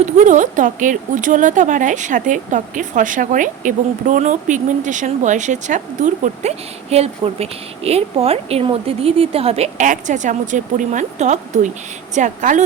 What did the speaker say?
গুঁড়ো ত্বকের উজ্জ্বলতা বাড়ায়, সাথে ত্বককে ফর্সা করে এবং ব্রণ, পিগমেন্টেশন, বয়সের ছাপ দূর করতে হেল্প করবে। এরপর এর মধ্যে দিয়ে দিতে হবে 1 চা চামচের পরিমাণ টক দই, যা কালো।